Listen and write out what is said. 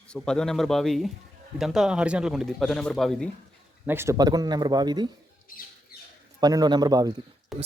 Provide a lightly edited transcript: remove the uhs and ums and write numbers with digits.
So 10వ number బావి ఇదంతా హారిజాంటల్గా ఉంటుంది. 10వ నెంబర్ బావి ఇది. నెక్స్ట్ 11వ నెంబర్ బావి ఇది. 12వ నెంబర్ బావి ఇది.